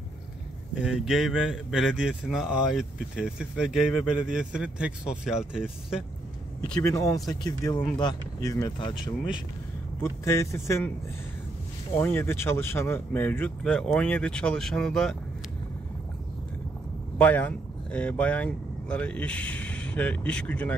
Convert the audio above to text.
Geyve Belediyesi'ne ait bir tesis ve Geyve Belediyesi'nin tek sosyal tesisi. 2018 yılında hizmete açılmış. Bu tesisin 17 çalışanı mevcut ve 17 çalışanı da bayan. Bayanlara iş gücüne